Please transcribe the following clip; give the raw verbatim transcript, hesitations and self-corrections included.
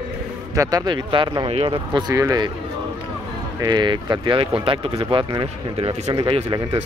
Tratar de evitar la mayor posible eh, cantidad de contacto que se pueda tener entre la afición de Gallos y la gente de